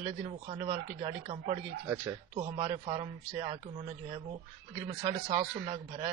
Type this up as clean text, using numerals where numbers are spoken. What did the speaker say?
पहले दिन वो खानेवाल की गाड़ी कम पड़ गई थी। अच्छा। तो हमारे फार्म से आके उन्होंने जो है वो तकरीबन 750 नग भरा है।